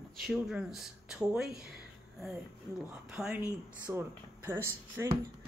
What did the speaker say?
Children's toy, a little pony sort of purse thing.